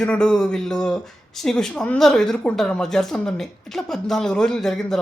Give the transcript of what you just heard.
అర్జునుడు వీళ్ళు శ్రీకృష్ణుడు అందరూ ఎదుర్కొంటారు అన్నమాట జరాసంధుడిని. ఇట్లా 14 రోజులు జరిగిన తర్వాత.